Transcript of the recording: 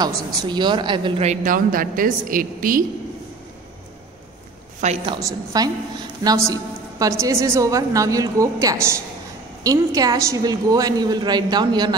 So here I will write down that is 85,000. Fine. Now see, purchase is over. Now you will go cash. In cash you will go and you will write down here.